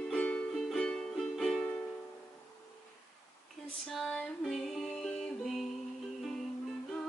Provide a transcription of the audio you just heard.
'Cause I'm leaving.